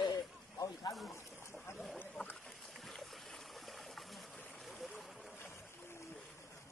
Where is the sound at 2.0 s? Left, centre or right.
Left.